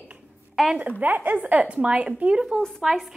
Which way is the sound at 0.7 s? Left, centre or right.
Right.